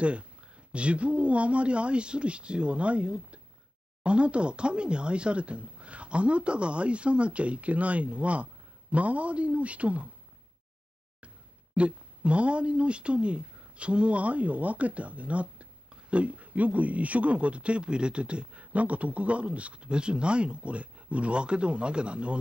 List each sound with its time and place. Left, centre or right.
0.0 s a woman's voice: right
11.7 s a woman's voice: right